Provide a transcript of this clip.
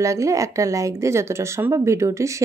লাগলে একটা লাইক দিয়ে যতটা সম্ভব ভিডিওটি শেয়ার।